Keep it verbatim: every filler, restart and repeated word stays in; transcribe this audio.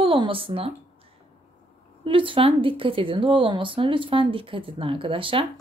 Doğal olmasına lütfen dikkat edin. Doğal olmasına lütfen dikkat edin arkadaşlar.